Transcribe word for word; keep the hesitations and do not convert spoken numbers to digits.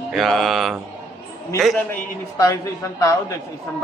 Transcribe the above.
Yeah. Minsan naiinis tayo sa isang tao dahil sa isang